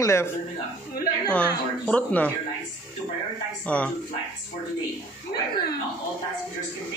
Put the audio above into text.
Left. Wala na. Ah, urot na. Airlines to prioritize Ah. scheduled flights for today. However, not all passengers can